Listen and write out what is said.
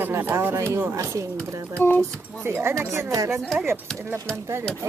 Ahora yo así grabar eso. Sí, aquí en la pantalla, pues, en la pantalla.